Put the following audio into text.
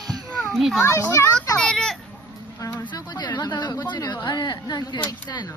見えてる。踊ってる。ほらほら、そういうことやるとまた落ちるよ。あれ、なんて行きたいの。